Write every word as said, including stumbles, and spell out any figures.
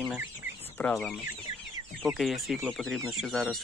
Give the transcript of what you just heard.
Справами. Поки є світло, потрібно ще зараз.